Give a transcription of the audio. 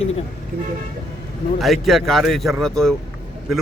ఐక్య కార్యాచరణతో.